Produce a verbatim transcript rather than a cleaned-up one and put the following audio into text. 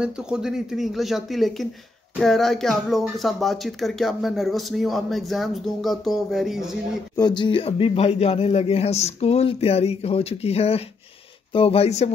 तो खुद नहीं इतनी इंग्लिश आती, लेकिन कह रहा है कि आप लोगों के साथ बातचीत करके अब मैं नर्वस नहीं हूँ, अब मैं एग्ज़ाम्स दूंगा तो वेरी इजीली। तो जी अभी भाई जाने लगे हैं स्कूल, तैयारी हो चुकी है। तो भाई से।